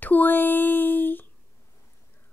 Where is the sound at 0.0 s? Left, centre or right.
Left.